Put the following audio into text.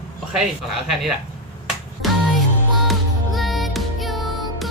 โอเคหลักๆก็แค่นี้แหละ I won't let you.